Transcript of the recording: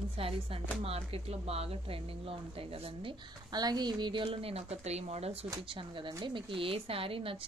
శారీస్ అంటే మార్కెట్లో బాగా ట్రెండింగ్లో ఉంటాయి కదండి. అలాగే ఈ వీడియోలో నేను ఒక 3 మోడల్స్ చూపించాను కదండి. మీకు ఏ శారీ నచ్చి